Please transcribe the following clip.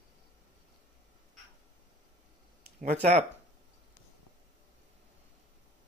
What's up?